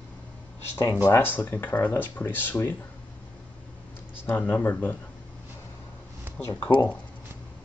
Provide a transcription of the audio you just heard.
Stained glass looking card. That's pretty sweet. It's not numbered, but those are cool.